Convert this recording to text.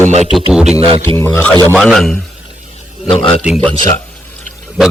Maituturing nating mga kayamanan ng ating bansa.